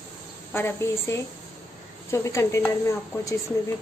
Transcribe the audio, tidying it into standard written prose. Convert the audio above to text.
और अभी इसे जो भी कंटेनर में आपको जिसमें भी